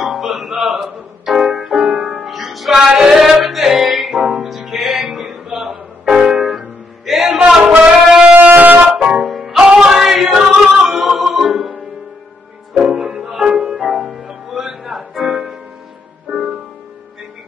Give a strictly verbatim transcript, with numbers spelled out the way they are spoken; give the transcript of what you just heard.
For love. You tried everything, but you can't give up. In my world, only you. For love I would not do. Thinking.